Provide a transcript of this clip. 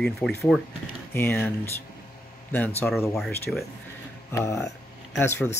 and 44, and then solder the wires to it. As for the